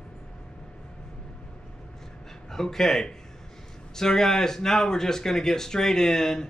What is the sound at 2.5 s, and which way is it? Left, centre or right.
Speech, centre.